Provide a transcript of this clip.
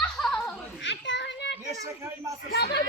নেশা খাই মাছের।